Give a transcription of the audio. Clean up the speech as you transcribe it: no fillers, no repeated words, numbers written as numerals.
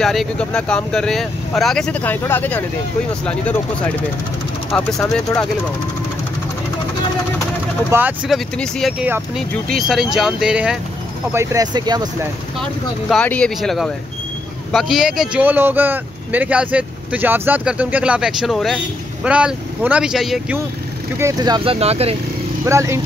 जा रहे हैं क्योंकि अपना काम कर रहे हैं। और आगे से दिखाएं, थोड़ा आगे जाने दें, कोई मसला नहीं, इधर रोको साइड पे, आपके सामने थोड़ा आगे लगाओ। वो बात सिर्फ इतनी सी है कि अपनी ड्यूटी सर अंजाम दे रहे हैं। और भाई प्रेस से क्या मसला है, कार्ड ये पीछे लगा हुआ है। बाकी ये कि जो लोग मेरे ख्याल से तजावज़ात करते हैं उनके खिलाफ एक्शन हो रहा है, बहरहाल होना भी चाहिए। क्यों? क्योंकि तजावज़ात ना करें। बहरहाल।